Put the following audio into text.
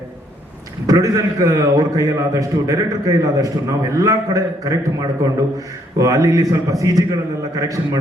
Producer ಅವ್ರ ಕೈಯಲ್ಲಾದಷ್ಟು, director ಕೈಯಲ್ಲಾದಷ್ಟು ನಾವೆಲ್ಲ ಕಡೆ ಕರೆಕ್ಟ್ ಮಾಡಿಕೊಂಡು, ಅಲ್ಲಿ ಇಲ್ಲಿ ಸ್ವಲ್ಪ ಸಿಜಿಗಳಲ್ಲೆಲ್ಲ ಕರೆಕ್ಷನ್.